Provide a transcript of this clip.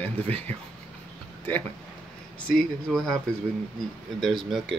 End the video. Damn it. See, this is what happens when there's milk in.